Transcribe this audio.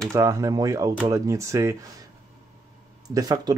Utáhne moji autolednici de facto.